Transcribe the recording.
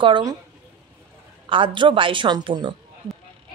গরম, আর্দ্র বায়ু সম্পূর্ণ।